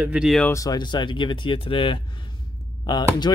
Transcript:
Video, so I decided to give it to you today. Enjoy.